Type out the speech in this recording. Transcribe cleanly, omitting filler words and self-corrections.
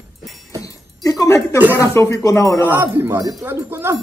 E como é que teu coração ficou na hora lá? Ave Maria, tu ficou nas